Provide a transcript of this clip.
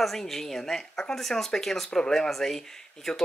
Fazendinha, né? Aconteceram uns pequenos problemas aí em que o